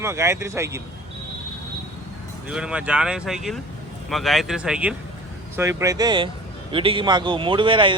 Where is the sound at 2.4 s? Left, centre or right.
Centre.